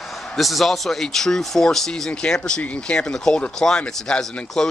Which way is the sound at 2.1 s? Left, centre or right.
Centre.